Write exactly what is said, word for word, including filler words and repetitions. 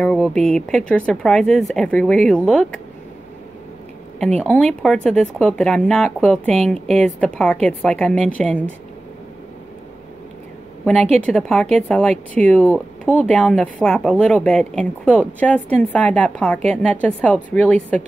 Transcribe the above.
There will be picture surprises everywhere you look. And the only parts of this quilt that I'm not quilting is the pockets, like I mentioned. When I get to the pockets, I like to pull down the flap a little bit and quilt just inside that pocket, and that just helps really secure.